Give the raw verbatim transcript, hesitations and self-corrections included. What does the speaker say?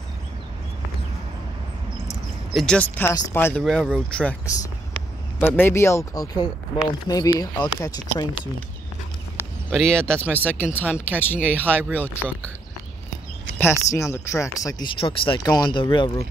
It just passed by the railroad tracks. But maybe I'll, I'll well, maybe I'll catch a train soon. But yeah, that's my second time catching a high rail truck passing on the tracks, like these trucks that go on the railroad.